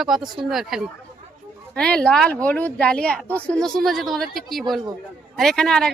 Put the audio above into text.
কত সুন্দর খালি, হ্যাঁ লাল হলুদ ডালিয়া এত সুন্দর সুন্দর যে তোমাদেরকে কি বলবো। আর এখানে আর এক।